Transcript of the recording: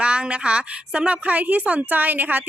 บ้างนะคะสำหรับใครที่สนใจนะคะ